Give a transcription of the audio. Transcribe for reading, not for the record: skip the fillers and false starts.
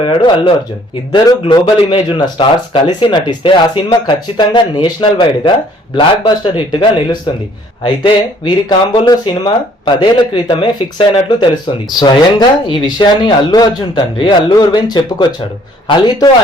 అల్లు అర్జున్. ఇద్దరు global image ఉన్న stars కలిసి నటిస్తే ఆ సినిమా ఖచ్చితంగా నేషనల్ వైడ్ గా బ్లాక్ బస్టర్ హిట్ గా నిలుస్తుంది. అయితే వీరి కాంబోలో సినిమా 10 ఏళ్ల క్రితమే ఫిక్స్ అయినట్లు తెలుస్తుంది. స్వయంగా ఈ విషయాన్ని అల్లు అర్జున్ తండ్రి అల్లు అరవింద్ చెప్పుకొచ్చాడు. అలీతో.